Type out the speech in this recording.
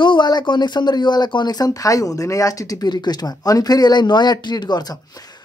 यो वाला कनेक्सन र यो वाला कनेक्सन थाहै हुँदैन एचटिटिपी रिक्वेस्टमा, अनि फेरि यसलाई नयाँ ट्रिट गर्छ।